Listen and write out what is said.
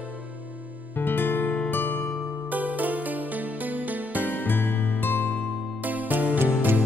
(no speech)